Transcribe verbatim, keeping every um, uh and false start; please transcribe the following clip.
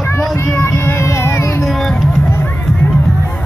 Plungers, get ready to head in there.